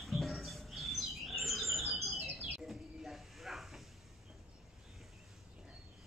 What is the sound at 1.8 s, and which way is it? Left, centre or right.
Bird, right.